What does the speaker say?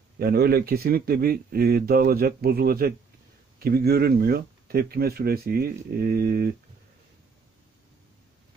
Yani öyle kesinlikle bir dağılacak, bozulacak gibi görünmüyor. Tepkime süresi.